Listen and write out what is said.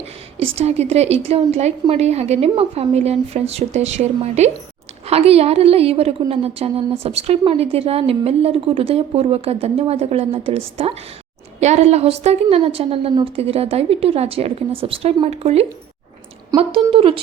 ಇಷ್ಟ ಆಗಿದ್ದರೆ ಈಗಲೇ ಒಂದು ಲೈಕ್ ಮಾಡಿ, ಹಾಗೆ ನಿಮ್ಮ family and friends ಜೊತೆ ಶೇರ್ ಮಾಡಿ. ಹಾಗೆ ಯಾರೆಲ್ಲ ಈವರೆಗೂ ನನ್ನ ಚಾನಲ್ನ ಸಬ್ಸ್ಕ್ರೈಬ್ ಮಾಡಿದ್ದೀರಾ, ನಿಮ್ಮೆಲ್ಲರಿಗೂ ಹೃದಯಪೂರ್ವಕ ಧನ್ಯವಾದಗಳನ್ನು ತಿಳಿಸ್ತಾ, ಯಾರೆಲ್ಲ ಹೊಸದಾಗಿ ನನ್ನ ಚಾನಲ್ನ ನೋಡ್ತಿದ್ದೀರಾ, ದಯವಿಟ್ಟು ರಾಜಿ ಅಡುಗೆನ ಸಬ್ಸ್ಕ್ರೈಬ್ ಮಾಡ್ಕೊಳ್ಳಿ. ಮತ್ತೊಂದು ರುಚಿ.